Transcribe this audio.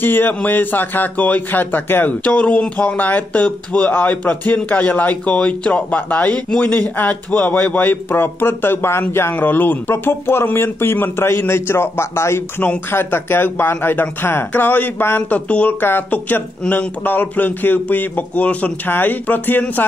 ជាមេសាខាគយខេត្តតាកែវចូលរួមផងដែរ ទើបធ្វើឲ្យប្រធានការិយាល័យគយច្រកបាក់ដៃមួយនេះអាចធ្វើអ្វីៗប្រព្រឹត្តទៅបានយ៉ាងរលូន។ ប្រភពព័ត៌មានពីមន្ត្រីនៃច្រកបាក់ដៃក្នុងខេត្តតាកែវបានឲ្យដឹងថា ក្រោយបានទទួលការទុកចិត្តនិងផ្ដល់ភ្លើងខៀវពីបុគ្គលសុនឆាយ ប្រធានសា